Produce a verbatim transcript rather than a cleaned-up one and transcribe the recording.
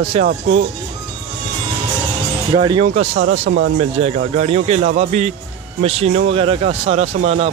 से आपको गाड़ियों का सारा सामान मिल जाएगा। गाड़ियों के अलावा भी मशीनों वगैरह का सारा सामान आप।